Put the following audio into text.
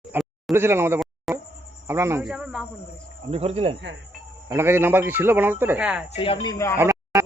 বলেছিলেন আমাদের, আপনার নাম কি? আমার মা ফোন করেছে। আপনি করেছিলেন? হ্যাঁ। আপনার কাছে নাম্বার কি ছিল বন দপ্তরে? হ্যাঁ। সেই আপনি।